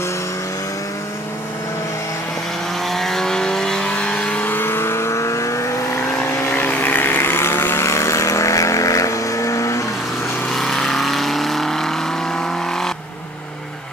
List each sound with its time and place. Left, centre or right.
2.9 s vehicle: centre
4.6 s vehicle: left
6.5 s vehicle: left
10.5 s vehicle: centre